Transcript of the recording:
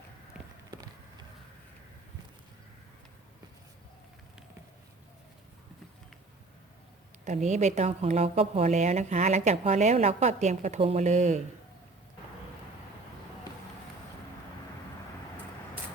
ตอนนี้ใบตองของเราก็พอแล้วนะคะ หลังจากพอแล้วเราก็เตรียมกระทงมาเลย